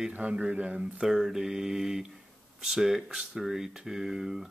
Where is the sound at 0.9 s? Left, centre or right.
Centre.